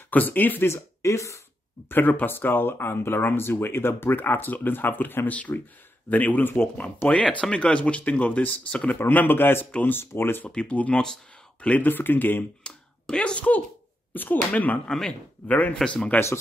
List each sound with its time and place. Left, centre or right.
0.1 s speech: left
0.7 s speech: left
1.9 s speech: left
7.1 s speech: centre; by 10.5 s left
10.5 s speech: centre
11.6 s speech: left
12.6 s finger snapping: centre
14.1 s speech: left
14.9 s speech: centre